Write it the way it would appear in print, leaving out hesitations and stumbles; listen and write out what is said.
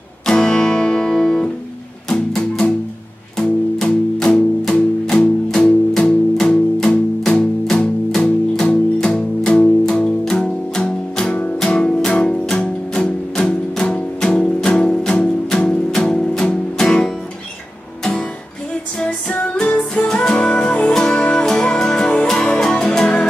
빛을 쏟는 sky.